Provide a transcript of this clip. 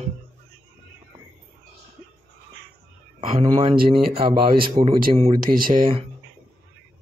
હનુમાનજીની આ 22 ફૂટ ઊંચી મૂર્તિ છે.